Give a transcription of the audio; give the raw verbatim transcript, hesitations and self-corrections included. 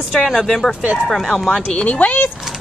Stray on November fifth from El Monte. Anyways,